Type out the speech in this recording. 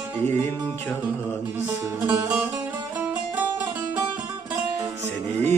imkansız. Seni.